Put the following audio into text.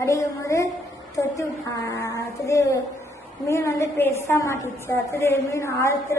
அடிக்கும் போது தொத்தி விட்டான். அடுத்தது மீன் வந்து பெருசாக மாட்டிச்சு. அடுத்தது மீன் ஆழத்தில்.